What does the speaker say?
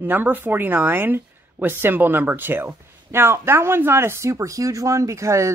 Number 49 was symbol number 2. Now, that one's not a super huge one because